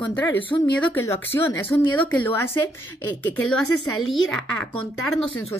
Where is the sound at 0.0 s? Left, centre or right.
Centre.